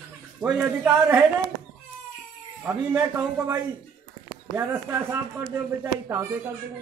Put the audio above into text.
कोई अधिकार है नहीं। अभी मैं कहूँगा भाई यह रास्ता साफ कर दो, बेचारी कहाँ से कर देंगे।